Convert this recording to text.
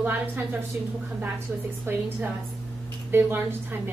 A lot of times our students will come back to us explaining to us they learned time.